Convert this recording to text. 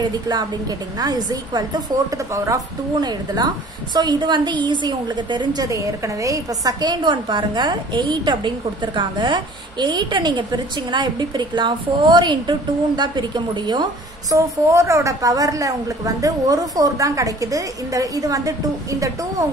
எழுதிக்கலாம் அப்படின்னு கேட்டிங்கன்னா is equal to 4 to the power of 2ன்னு எழுதலாம். ஸோ இது வந்து ஈஸி, உங்களுக்கு தெரிஞ்சது ஏற்கனவே. இப்போ செகண்ட் ஒன் பாருங்க, 8 அப்படின்னு கொடுத்துருக்காங்க. 8ஐ நீங்கள் பிரிச்சிங்கன்னா எப்படி பிரிக்கலாம்? 4 இன்ட்டு 2ன்னு தான் பிரிக்க முடியும். ஸோ 4ஓட பவரில் உங்களுக்கு வந்து ஒரு 4 தான் கிடைக்குது. இது வந்து 2, இந்த 2.